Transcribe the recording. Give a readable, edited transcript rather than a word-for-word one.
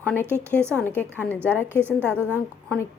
অনেকে খেয়েছে, অনেকে খাননি। যারা খেয়েছেন তারা তো অনেক।